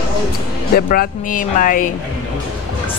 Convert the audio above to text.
They brought me my